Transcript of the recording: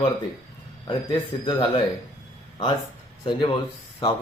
वरती आणि तेच सिद्ध झालं आहे. आज संजय भाऊ.